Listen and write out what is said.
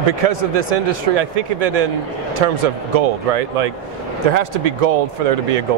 Because of this industry, I think of it in terms of gold, right? Like, there has to be gold for there to be a gold.